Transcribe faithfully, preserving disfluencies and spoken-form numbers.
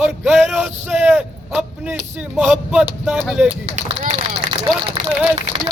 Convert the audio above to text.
और गैरों से अपनी सी मोहब्बत ना मिलेगी। वक्त है।